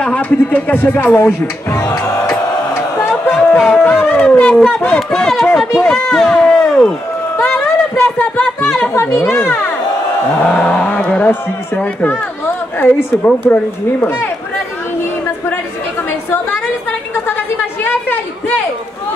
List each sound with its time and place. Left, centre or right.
0.0 s speech: centre
1.8 s music: left
2.7 s a sound: left
3.3 s music: centre
3.7 s speech: left
8.2 s speech: centre
9.1 s speech: left
10.4 s speech: centre
16.1 s a sound: left
17.8 s a sound: left